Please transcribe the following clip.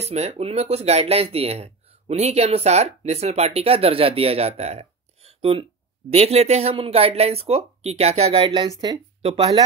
में उनमें कुछ गाइडलाइंस दिए हैं, उन्हीं के अनुसार नेशनल पार्टी का दर्जा दिया जाता है। तो देख लेते हैं हम उन गाइडलाइंस को कि क्या क्या गाइडलाइंस थे। तो पहला